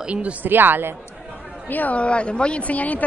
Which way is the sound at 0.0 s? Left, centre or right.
Right.